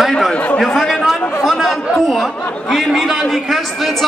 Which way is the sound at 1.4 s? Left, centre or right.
Centre.